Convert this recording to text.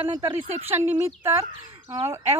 नंतर रिसेप्शन निमित्त.